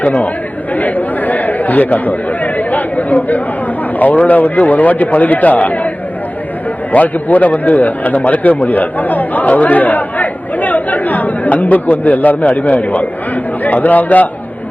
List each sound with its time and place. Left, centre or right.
0.0 s speech: left
6.9 s a man's voice: left